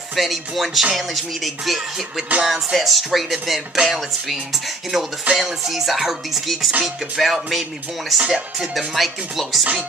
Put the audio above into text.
If anyone challenged me, they get hit with lines that's straighter than balance beams. And all the fallacies I heard these geeks speak about made me wanna step to the mic and blow speakers.